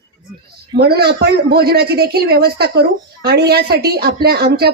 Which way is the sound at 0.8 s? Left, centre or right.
Right.